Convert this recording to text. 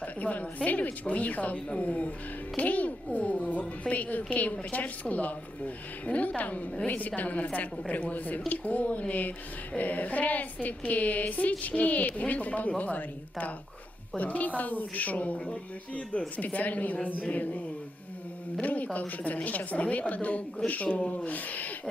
Іван Васильович поїхав у Київ, у Києво-Печерську лавру. Ну там він завжди нам на церкву привозив ікони, хрестики, свічки. І він попав в аварію. Так. Одні кажуть, що спеціально його вбили. Другі кажуть, що це нещасний випадок, що